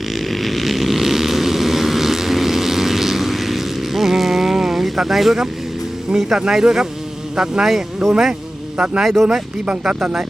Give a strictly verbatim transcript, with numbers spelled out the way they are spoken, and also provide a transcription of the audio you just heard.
อื้อหือมีตัดในด้วยครับ มีตัดในด้วยครับ ตัดในโดนไหมตัดในโดนไหมพี่บังตัดตัดใน